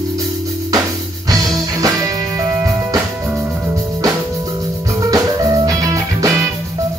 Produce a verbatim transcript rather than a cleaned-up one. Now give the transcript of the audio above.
(no speech)